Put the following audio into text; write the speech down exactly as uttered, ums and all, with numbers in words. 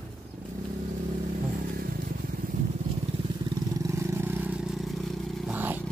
Rồi.